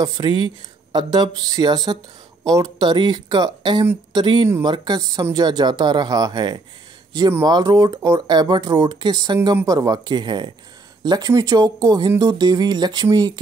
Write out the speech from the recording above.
तफरीह, अदब, सियासत और तारीख़ का अहम तरीन मरकज़ समझा जाता रहा है। ये माल रोड और एबट रोड के संगम पर वाक़ है। लक्ष्मी चौक को हिंदू देवी लक्ष्मी के।